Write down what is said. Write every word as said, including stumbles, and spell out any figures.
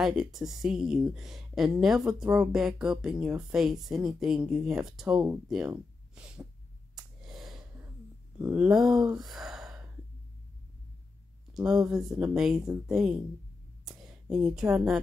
To see you and never throw back up in your face anything you have told them. Love, love is an amazing thing, and you try not